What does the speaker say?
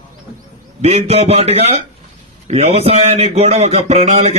దీంతో పాటుగా వ్యవసాయానికి కూడా ఒక ప్రణాళిక.